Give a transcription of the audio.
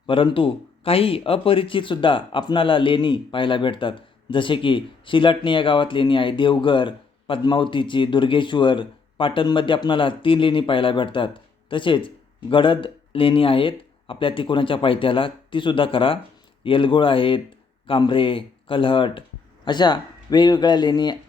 परंतु काही अपरिचितसुद्धा आपणाला लेणी पाहायला भेटतात. जसे की शिलाटणे या गावात लेणी आहे, देवघर, पद्मावतीची, दुर्गेश्वर, पाटणमध्ये आपणाला 3 लेणी पाहायला भेटतात. तसेच गडद लेणी आहेत आपल्या तिकोनाच्या पायथ्याला, तीसुद्धा करा. येलगोळ आहेत, कांबरे, कल्हट अशा वेगवेगळ्या लेणी.